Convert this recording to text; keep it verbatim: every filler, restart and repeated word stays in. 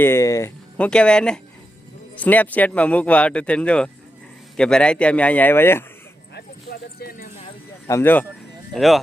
એ શું કહેવાય એને, સ્નેપચેટમાં મૂકવા હાટું થઈને જો કે ભાઈ રાતે અમે અહીંયા આવ્યા એમ. આમ જો જો.